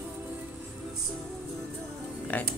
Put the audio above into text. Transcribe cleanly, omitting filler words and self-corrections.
Đấy.